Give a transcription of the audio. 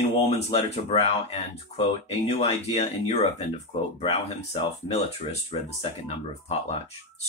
In Wollmann's letter to Brau and, quote, a new idea in Europe, end of quote, Brau himself, militarist, read the second number of Potlatch.